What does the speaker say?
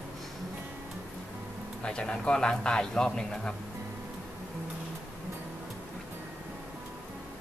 หลังจากนั้นก็ล้างตาอีกรอบหนึ่งนะครับ